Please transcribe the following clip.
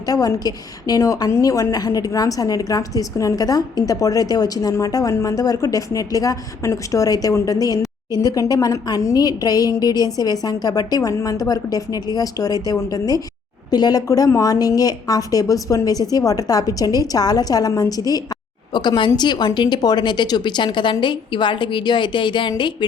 1K నేను అన్ని 100 grams 100 grams తీసుకున్నాను కదా, ఇంత పౌడర్ అయితే వచ్చిందనమాట. 1 మంత్ వరకు డెఫినెట్లీగా మనకు స్టోర్ అయితే ఉంటుంది. ఎందుకంటే మనం అన్ని డ్రై ఇంగ్రీడియంట్స్ వేసాం కాబట్టి 1 మంత్ వరకు డెఫినెట్లీగా స్టోర్ అయితే ఉంటుంది. పిల్లలకు కూడా మార్నింగే half table spoon వేసేసి వాటర్ తాపించండి, చాలా చాలా మంచిది. ఒక మంచి వంటింటి పౌడర్ని అయితే చూపించాను కదండి. ఇవాళ వీడియో అయితే ఇదే అండి.